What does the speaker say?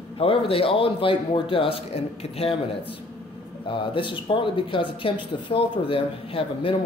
However, they all invite more dust and contaminants. This is partly because attempts to filter them have a minimal